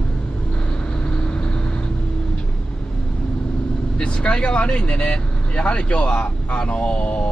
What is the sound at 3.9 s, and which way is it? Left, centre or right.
Speech, left.